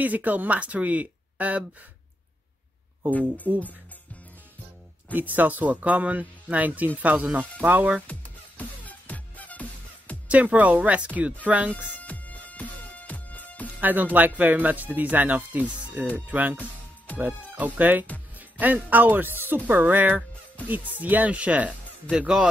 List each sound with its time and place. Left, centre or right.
0.0 s speech: right
3.1 s speech: left
5.1 s speech: right
8.1 s music: left
10.2 s speech: right
11.9 s music: left
13.7 s speech: right
17.6 s speech: right